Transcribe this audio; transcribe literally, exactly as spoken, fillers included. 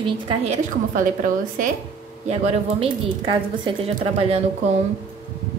vinte carreiras, como eu falei pra você. E agora eu vou medir, caso você esteja trabalhando com